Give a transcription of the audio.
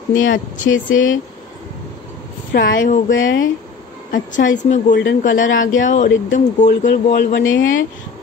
इतने अच्छे से फ्राई हो गए हैं। अच्छा इसमें गोल्डन कलर आ गया और एकदम गोल गोल बॉल बने हैं।